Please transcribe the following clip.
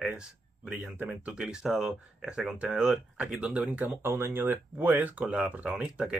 Es brillantemente utilizado ese contenedor. Aquí es donde brincamos a un año después con la protagonista, que